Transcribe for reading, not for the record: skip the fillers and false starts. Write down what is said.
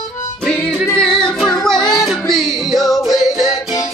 Need a different way to be, a way that keeps.